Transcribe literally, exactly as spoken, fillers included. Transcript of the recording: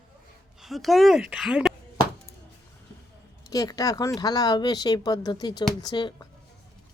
সকালে ঠান্ডা। কেকটা এখন ঢালা হবে, সেই পদ্ধতি চলছে।